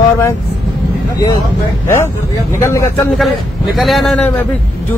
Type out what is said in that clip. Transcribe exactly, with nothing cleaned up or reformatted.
Power bank ये है, निकल निकल चल निकल निकल या नहीं नहीं मैं भी।